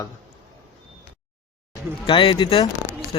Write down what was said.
काय आहे तिथं?